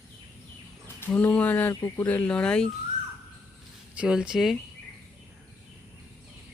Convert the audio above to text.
হনুমান আর কুকুরের লড়াই চলছে।